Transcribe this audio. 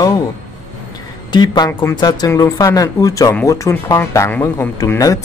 ယဝ်ႉ။ တီႈပၢင်ၵုမ်ၸၢတ်ႈၸိုင်ႈလုမ်ႈၾႃႉၼၼ်ႉ ဢူးၸေႃႇမူဝ်းထုၼ်း ၽွင်းတၢင်မိူင်းႁူမ်ႈတုမ် ၼႂ်း